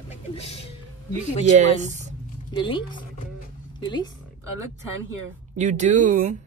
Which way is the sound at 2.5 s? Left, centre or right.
Centre.